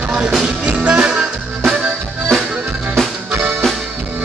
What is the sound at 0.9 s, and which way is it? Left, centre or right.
Music, centre.